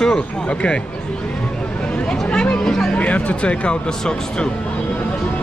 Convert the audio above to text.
Too. Okay. We have to take out the socks too.